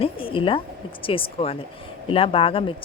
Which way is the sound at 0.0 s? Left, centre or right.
Left.